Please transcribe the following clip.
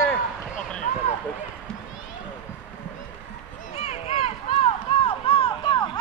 Opatrne.